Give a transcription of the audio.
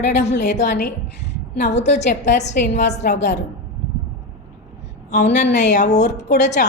లేదు అని నవ్వుతూ చెప్పారు శ్రీనివాసరావు గారు. అవునన్నయ్య, ఓర్పు కూడా చాలా.